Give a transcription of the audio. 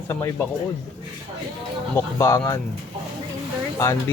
Sa may Bacood. Mukbangan. Andy.